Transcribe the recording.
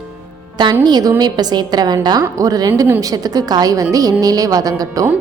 தண்ணி எதுவுமே இப்போ சேர்த்துற வேண்டாம். ஒரு 2 நிமிஷத்துக்கு காய் வந்து எண்ணெயிலே வதங்கட்டும்.